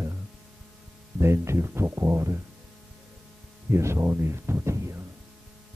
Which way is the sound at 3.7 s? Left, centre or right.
Right.